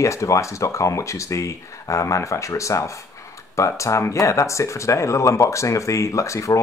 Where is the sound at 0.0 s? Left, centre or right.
Left.